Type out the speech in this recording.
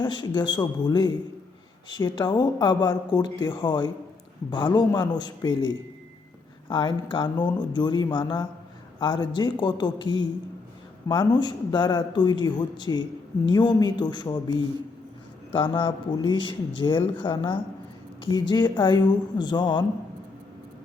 গেছো ভুলে, সেটাও আবার করতে হয় ভালো মানুষ পেলে। আইন কানুন জরিমানা আর যে কত কী, মানুষ দ্বারা তৈরি হচ্ছে নিয়মিত সবই। থানা পুলিশ জেলখানা কী যে আয়োজন।